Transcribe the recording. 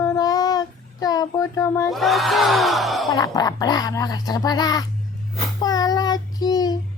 রাগ, যাবো তোমার কাছে। পালা পালা পালা, আমার কাছ থেকে পালা, পালাচ্ছি।